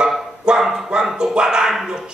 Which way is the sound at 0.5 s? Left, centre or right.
Centre.